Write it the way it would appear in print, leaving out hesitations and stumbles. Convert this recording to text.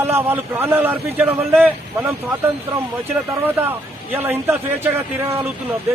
అలా వాళ్ళు ప్రాణాలు అర్పించడం వల్లే మనం స్వాతంత్రం వచ్చిన తర్వాత ఇలా ఇంత స్వేచ్ఛగా తిరగలుగుతున్నాం.